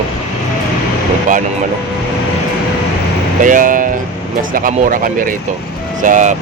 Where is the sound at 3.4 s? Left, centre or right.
Right.